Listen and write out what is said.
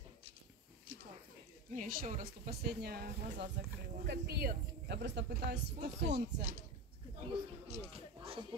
Не, еще раз, то последние глаза закрыла. Капец. Я просто пытаюсь сфоткать. Сонце. Чтобы.